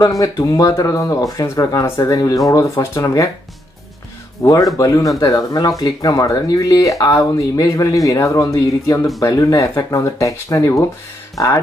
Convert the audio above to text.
ನಮಗೆ ತುಂಬಾ ತರದ ಒಂದು ಆಪ್ಷನ್ಸ್ಗಳು ಕಾಣಿಸ್ತಾ ಇದೆ. ನೀವು ಇಲ್ಲಿ ನೋಡೋದು ಫಸ್ಟ್ ನಮಗೆ ವರ್ಡ್ ಬಲೂನ್ ಅಂತ ಇದೆ. ಅದ್ರ ಮೇಲೆ ನಾವು ಕ್ಲಿಕ್ ಮಾಡಿದ್ರೆ ನೀವು ಇಲ್ಲಿ ಆ ಒಂದು ಇಮೇಜ್ ಮೇಲೆ ನೀವು ಏನಾದರೂ ಒಂದು ಈ ರೀತಿಯ ಒಂದು ಬಲೂನ್ ಎಫೆಕ್ಟ್ ನ ಒಂದು ಟೆಕ್ಸ್ಟ್ ನ ನೀವು ಆಡ್.